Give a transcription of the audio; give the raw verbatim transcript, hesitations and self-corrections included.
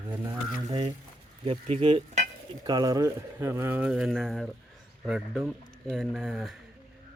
പിന്നെ അതിന്റെ ഗപ്പിക്ക് കളറ് പിന്നെ റെഡും പിന്നെ.